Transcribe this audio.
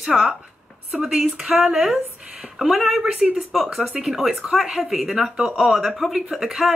Up some of these curlers, and when I received this box I was thinking, oh, it's quite heavy. Then I thought, oh, they'll probably put the